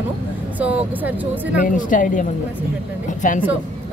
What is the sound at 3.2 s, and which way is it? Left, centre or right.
Speech, left.